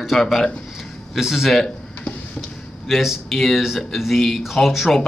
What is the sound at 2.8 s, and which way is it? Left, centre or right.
A man's voice, centre.